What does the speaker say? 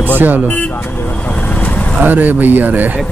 चलो। अरे भैया रे।